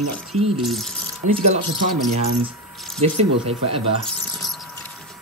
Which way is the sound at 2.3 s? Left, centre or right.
Centre.